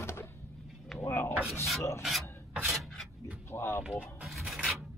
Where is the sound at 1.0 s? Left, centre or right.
Left.